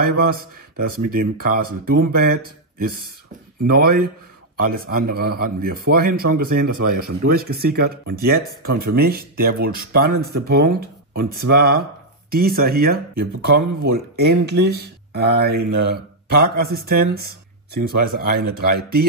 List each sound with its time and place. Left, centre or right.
0.0 s a man's voice: right